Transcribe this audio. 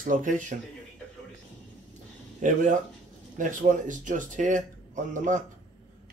Location. Here we are. Next one is just here on the map.